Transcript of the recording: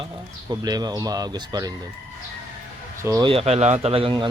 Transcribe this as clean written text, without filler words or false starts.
Problema, umaagos pa rin doon. So yeah, kailangan talagang.